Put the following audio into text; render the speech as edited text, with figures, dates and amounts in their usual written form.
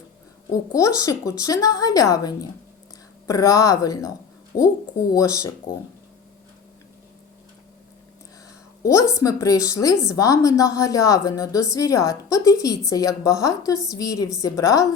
У кошику чи на галявині? Правильно, у кошику. Ось ми прийшли з вами на галявину до звірят. Подивіться, як багато звірів зібрали.